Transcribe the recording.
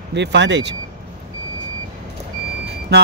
We find it. Now.